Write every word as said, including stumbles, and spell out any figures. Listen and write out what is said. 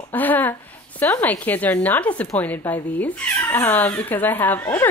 Some of my kids are not disappointed by these um, because I have older